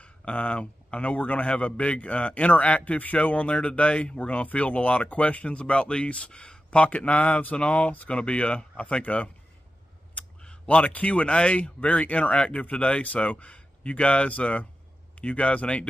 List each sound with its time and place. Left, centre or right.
0.0 s a man's voice: left
10.4 s a sound: centre
10.8 s a man's voice: left